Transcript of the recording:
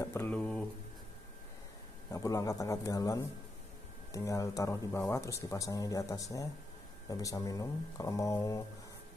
Nggak perlu angkat-angkat galon, tinggal taruh di bawah terus dipasangnya di atasnya, udah bisa minum. Kalau mau.